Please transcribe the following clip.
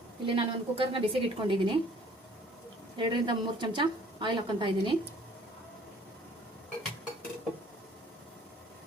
ಇಲ್ಲಿ ನಾನು ಒಂದು ಕುಕ್ಕರ್ನ ಬಿಸಿಗೆ ಇಟ್ಕೊಂಡಿದ್ದೀನಿ. 2ರಿಂದ 3 ಚಮಚ ಆಯಿಲ್ ಹಾಕ್ಕೊತಾ ಇದ್ದೀನಿ.